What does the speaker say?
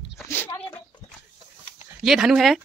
ये धनु है।